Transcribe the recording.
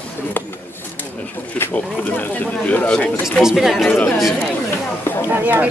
En ze schoppen de mensen de deur uit. Ze de deur uit hier.